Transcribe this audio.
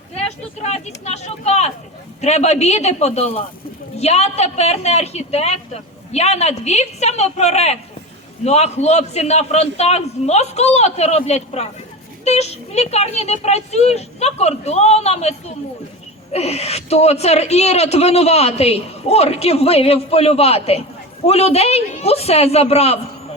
Де ж тут радість нашукати? Треба біди подолати. Я тепер не архітектор, я над вівцями проректор. Ну а хлопці на фронтах з москолоти роблять практику. Ти ж в лікарні не працюєш, за кордонами сумуєш. Хто цар Ірод винуватий, орків вивів полювати. У людей усе забрав.